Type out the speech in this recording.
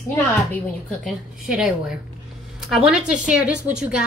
You know how I be when you're cooking. Shit everywhere. I wanted to share this with you guys.